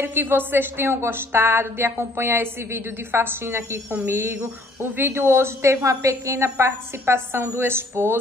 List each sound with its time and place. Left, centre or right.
0.0 s speech: right
4.9 s a woman's voice: right